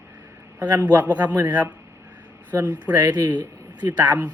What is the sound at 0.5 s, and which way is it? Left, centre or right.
Speech, right.